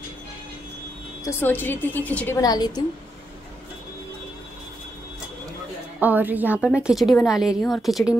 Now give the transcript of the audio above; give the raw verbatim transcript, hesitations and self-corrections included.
तो सोच रही थी कि खिचड़ी बना लेती हूँ और यहाँ पर मैं खिचड़ी बना ले रही हूँ। और खिचड़ी में।